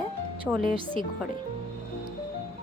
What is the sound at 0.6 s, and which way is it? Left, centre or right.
Speech, left.